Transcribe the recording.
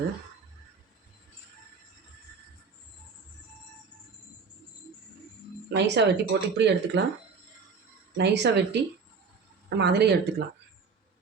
நைஸாக வெட்டி போட்டு இப்படி எடுத்துக்கலாம். நைஸாக வெட்டி நம்ம அதிலே எடுத்துக்கலாம்.